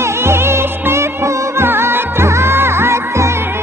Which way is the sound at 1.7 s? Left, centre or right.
Right.